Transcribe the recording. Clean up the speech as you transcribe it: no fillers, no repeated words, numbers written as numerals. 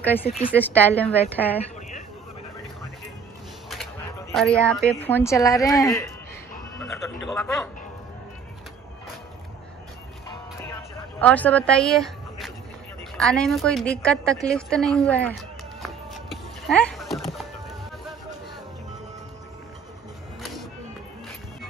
कैसे किस स्टाइल में बैठा है। और यहाँ पे फोन चला रहे हैं। और सब बताइए, आने में कोई दिक्कत तकलीफ तो नहीं हुआ है? हैं?